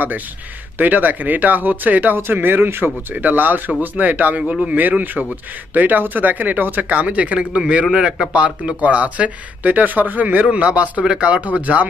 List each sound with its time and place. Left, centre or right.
0.7 s speech: right
2.1 s speech: right
4.4 s speech: right
4.7 s speech: right
7.0 s a man's voice: right